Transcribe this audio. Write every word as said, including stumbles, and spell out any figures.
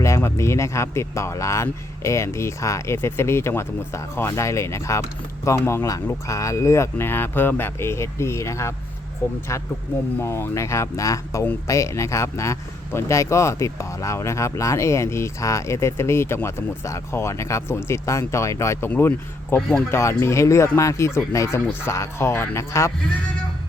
แรงแบบนี้นะครับ ติดต่อร้าน เอ แอนด์ ที Car Accessory จังหวัดสมุทรสาครได้เลยนะครับ กล้องมองหลังลูกค้าเลือกนะฮะเพิ่มแบบ เอ เอช ดี นะครับ คมชัดทุกมุมมองนะครับนะตรงเป๊ะนะครับนะสนใจก็ติดต่อเรานะครับ ร้าน เอ แอนด์ ที Car Accessory จังหวัดสมุทรสาครนะครับศูนย์ติดตั้งจอยดอยตรงรุ่น ครบวงจรมีให้เลือกมากที่สุดในสมุทรสาครนะครับ